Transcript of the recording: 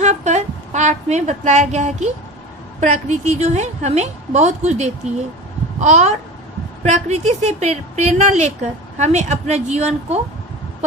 यहाँ पर पाठ में बतलाया गया है कि प्रकृति जो है हमें बहुत कुछ देती है और प्रकृति से प्रेरणा लेकर हमें अपना जीवन को।